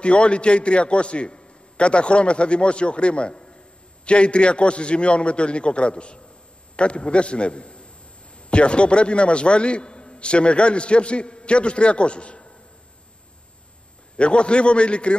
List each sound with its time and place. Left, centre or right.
0.0 s a man's voice: left
14.1 s a man's voice: left